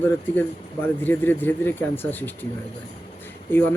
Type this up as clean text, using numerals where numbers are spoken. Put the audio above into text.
থেকে ধীরে ধীরে ধীরে ধীরে ক্যান্সার সৃষ্টি হয়ে যায়। এই।